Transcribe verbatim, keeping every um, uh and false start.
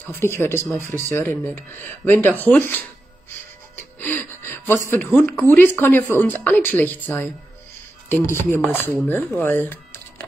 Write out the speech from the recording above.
Hoffentlich hört es meine Friseurin nicht. Wenn der Hund, was für ein Hund gut ist, kann ja für uns auch nicht schlecht sein. Denke ich mir mal so, ne? Weil.